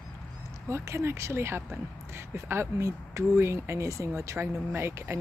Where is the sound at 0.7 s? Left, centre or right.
Right.